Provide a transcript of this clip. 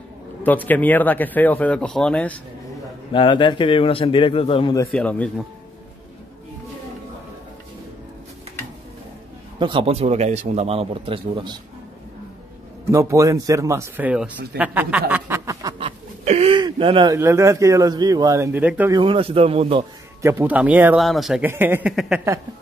Tots, qué mierda, qué feo, feo de cojones. Nada, la última vez que vi unos en directo todo el mundo decía lo mismo. En Japón seguro que hay de segunda mano por 3 duros. No pueden ser más feos. No, la última vez que yo los vi igual, en directo vi unos y todo el mundo, qué puta mierda, no sé qué.